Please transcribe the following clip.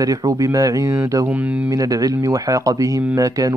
فرحوا بما عندهم من العلم وحاق بهم ما كانوا.